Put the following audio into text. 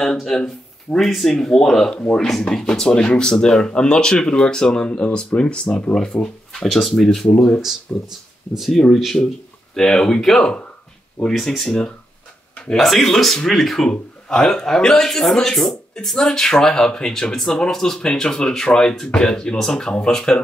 And freezing water more easily. That's why the grooves are there. I'm not sure if it works on a spring sniper rifle. I just made it for looks, but in theory it should. There we go. What do you think, Sina? Yeah. I think it looks really cool. I'm not sure. It's not a try-hard paint job. It's not one of those paint jobs where I try to get, you know, some camouflage pattern.